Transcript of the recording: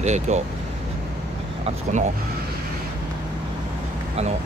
で、今日あそこの。